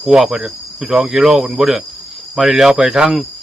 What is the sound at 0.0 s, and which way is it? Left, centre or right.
Speech, centre.